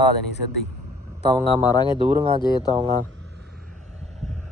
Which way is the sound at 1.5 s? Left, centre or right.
Centre.